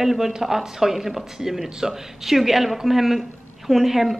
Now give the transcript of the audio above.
11 och det tar egentligen bara 10 minuter, så 20 11 kommer hon hem.